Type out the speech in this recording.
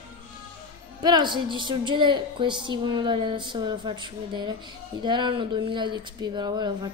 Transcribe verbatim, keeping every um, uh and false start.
Però se distruggete questi pomodori, adesso ve lo faccio vedere, vi daranno duemila di X P, però ve lo faccio.